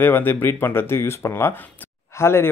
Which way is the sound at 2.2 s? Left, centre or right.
Left.